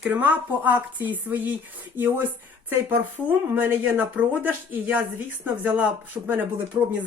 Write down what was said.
Крема по акції своїй. І ось цей парфум в мене є на продаж, і я, звісно, взяла, щоб в мене були пробні.